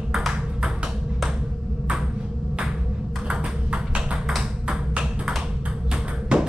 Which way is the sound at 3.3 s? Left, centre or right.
Right.